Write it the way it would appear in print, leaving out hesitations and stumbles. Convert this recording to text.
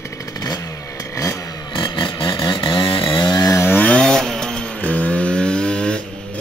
(no speech)